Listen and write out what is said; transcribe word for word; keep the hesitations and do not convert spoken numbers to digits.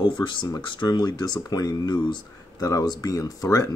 Over some extremely disappointing news that I was being threatened.